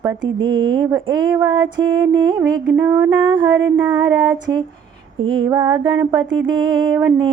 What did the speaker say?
ગણપતિ દેવ એવા છે ને વિઘ્નોના હરનારા છે, એવા ગણપતિ દેવને.